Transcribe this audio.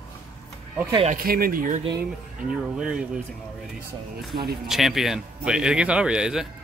Okay, I came into your game and you were literally losing already, so it's not even champion. Wait, the game's not over yet, is it?